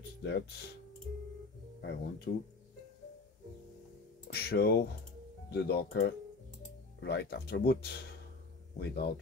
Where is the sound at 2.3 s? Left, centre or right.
Left.